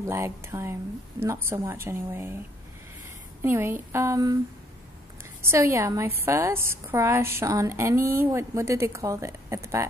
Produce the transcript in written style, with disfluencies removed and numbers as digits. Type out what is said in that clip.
Lag time. Not so much anyway. Anyway, so yeah, my first crush on any, what did they call it at the back?